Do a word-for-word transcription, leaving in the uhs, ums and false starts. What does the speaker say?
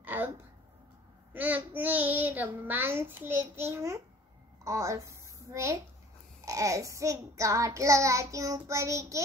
अब मैं अपने ये रबर बैंड्स लेती हूँ और फिर ऐसे गांठ लगाती हूँ परी के।